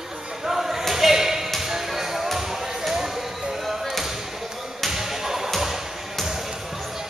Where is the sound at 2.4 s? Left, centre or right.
Centre.